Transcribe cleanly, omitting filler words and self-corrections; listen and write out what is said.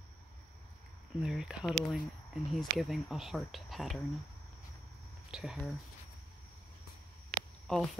They're cuddling, and he's giving a heart pattern to her. All for